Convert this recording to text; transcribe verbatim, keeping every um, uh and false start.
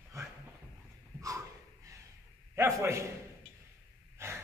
Halfway.